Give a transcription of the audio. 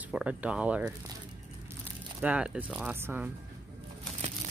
For $1. That is awesome.